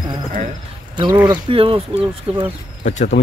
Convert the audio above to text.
Revolver रखती है वो उसके पास। अच्छा, तो।